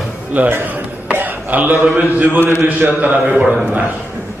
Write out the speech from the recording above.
আল্লাহ নবীর জীবনে বেশি তারাবি পড়েন না।